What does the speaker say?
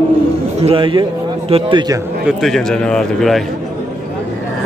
Kuragi to'rtta ekan, to'rtta ekan jonivorni kuragi.